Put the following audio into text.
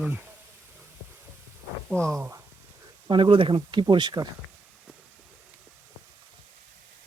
Wow, পানিগুলো দেখেন কি পরিষ্কার।